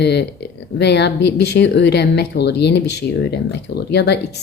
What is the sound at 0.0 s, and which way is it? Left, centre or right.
A woman's voice, left.